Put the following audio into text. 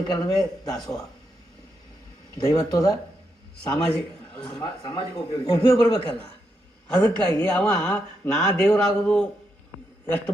ಕಾರಣವೇ ದಾಸೋಹ, ದೈವತ್ವದ ಸಾಮಾಜಿಕ ಸಾಮಾಜಿಕ ಉಪಯೋಗ. ಉಪಯೋಗ ಬರಬೇಕಲ್ಲ. ಅದಕ್ಕಾಗಿ ಅವ ನಾ ದೇವರಾಗೋದು ಎಷ್ಟು.